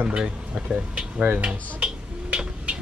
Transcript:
Okay, very nice.